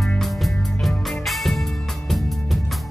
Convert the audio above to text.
(no speech)